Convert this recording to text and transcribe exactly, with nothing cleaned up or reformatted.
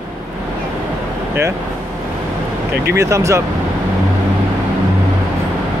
Yeah? Okay, give me a thumbs up.